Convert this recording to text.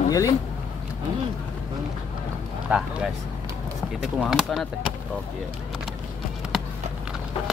Ieu Lin. Tah guys. Kita kumaha mukana teh? Oke.